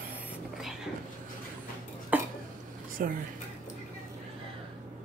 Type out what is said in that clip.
Okay. Sorry.